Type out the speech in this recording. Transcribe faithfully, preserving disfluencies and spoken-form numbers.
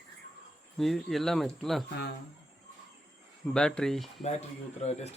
இது எல்லாமே இருக்குல்ல. ஆ. பேட்ரி. பேட்டரிக்கு ஊற்றுற டெஸ்ட்.